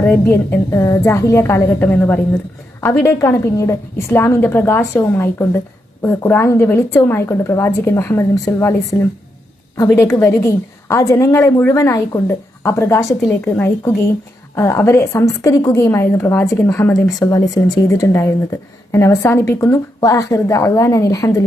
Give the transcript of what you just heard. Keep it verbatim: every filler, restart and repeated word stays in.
Arabian ജാഹിലിയ കാലഘട്ടം എന്ന് പറയുന്നത്. അവിടേക്കാണ് പിന്നീട് ഇസ്ലാമിന്റെ പ്രകാശവുമായിക്കൊണ്ട്, ഖുറാനിന്റെ വെളിച്ചവുമായിക്കൊണ്ട് പ്രവാചകൻ മുഹമ്മദ് നബി സല്ലല്ലാഹു അലൈഹി വസല്ലം അവിടേക്ക് വരികയും ആ ജനങ്ങളെ മുഴുവനായിക്കൊണ്ട് ആ പ്രകാശത്തിലേക്ക് നയിക്കുകയും അവരെ സംസ്കരിക്കുകയുമായിരുന്നു പ്രവാചകൻ മുഹമ്മദ് നബി സല്ലല്ലാഹു അലൈഹി വസല്ലം ചെയ്തിട്ടുണ്ടായിരുന്നത്. ഞാൻ അവസാനിപ്പിക്കുന്നു. വആഖിറു ദഅവാന അൽഹംദുലില്ലാഹി.